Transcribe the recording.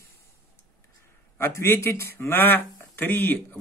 Ответить на три